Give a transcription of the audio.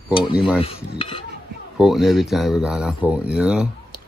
Fountain, man, Fountain every time we go on a fountain, you know.